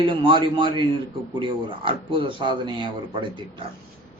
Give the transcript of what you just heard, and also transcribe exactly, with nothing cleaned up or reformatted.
மாறி மாறி நிற்கக்கூடிய ஒரு அற்புத சாதனையை அவர் படைத்திட்டார்.